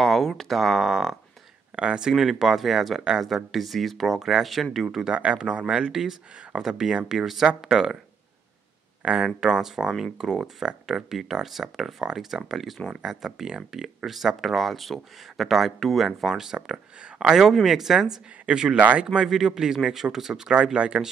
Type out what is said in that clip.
Out the signaling pathway as well as the disease progression due to the abnormalities of the BMP receptor and transforming growth factor beta receptor, for example, is known as the BMP receptor also, the type 2 and 1 receptor. I hope you make sense. If you like my video, please make sure to subscribe, like and